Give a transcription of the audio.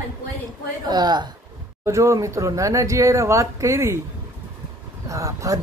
હા, તો જો મિત્રો, નાનાજી હારે વાત કરી. હા.